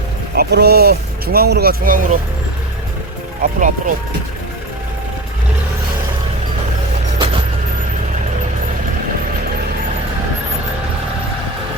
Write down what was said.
앞으로 중앙으로 가, 중앙으로. 앞으로, 앞으로.